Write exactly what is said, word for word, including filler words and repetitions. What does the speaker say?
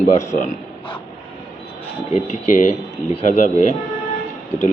Inversion. এটিকে লেখা যাবে, দুটো।